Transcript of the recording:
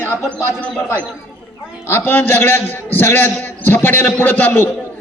आपण 5 नंबर आहे. आपण सगळ्यात झपाट्यानं पुढे चाललो.